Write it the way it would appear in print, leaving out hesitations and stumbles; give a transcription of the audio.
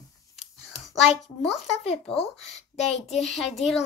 Like most of people, I didn't.